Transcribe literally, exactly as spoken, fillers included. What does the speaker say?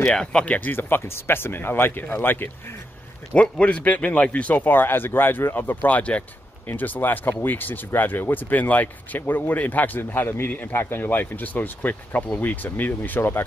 Yeah, fuck yeah, because he's a fucking specimen. I like it. I like it. What, what has it been like for you so far as a graduate of the project in just the last couple weeks since you've graduated? What's it been like? What, what impacts has it had an immediate impact on your life in just those quick couple of weeks? Immediately showed up at